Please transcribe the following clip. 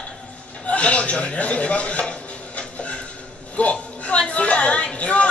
Come on, Johnny. Think about it. Go on. Go on, you're all right. Go on.